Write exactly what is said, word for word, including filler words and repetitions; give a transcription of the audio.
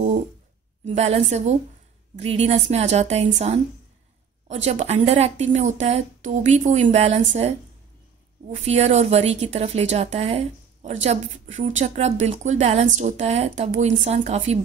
Imbalance है वो greediness में आ जाता है इंसान। और जब अंडर एक्टिव में होता है तो भी वो इम्बैलेंस है, वो फियर और वरी की तरफ ले जाता है। और जब रूट चक्रा बिल्कुल बैलेंस्ड होता है तब वो इंसान काफ़ी।